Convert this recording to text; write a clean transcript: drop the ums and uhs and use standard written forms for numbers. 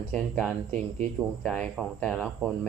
เช่นกัน สิ่งที่จูงใจของแต่ละคน